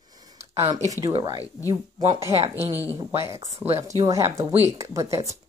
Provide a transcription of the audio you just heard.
If you do it right, you won't have any wax left. You'll have the wick, but that's